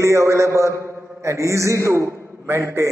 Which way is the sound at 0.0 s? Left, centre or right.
Right.